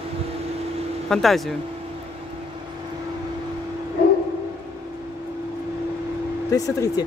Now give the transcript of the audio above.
Фантазию. То есть, смотрите,